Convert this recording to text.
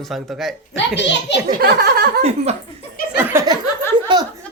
सांगतो काय.